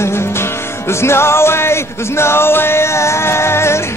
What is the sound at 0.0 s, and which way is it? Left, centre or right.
Music, left.